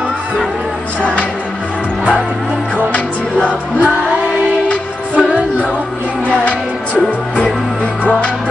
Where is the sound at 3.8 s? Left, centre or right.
Right.